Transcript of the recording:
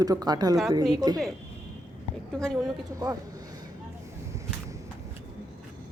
দুটো কাঁঠালও পেড়ে দিতে। একটুখানি অন্য কিছু কর।